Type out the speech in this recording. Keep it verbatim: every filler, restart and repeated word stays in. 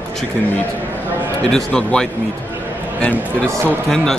Chicken meat. It is not white meat. And it is so tender.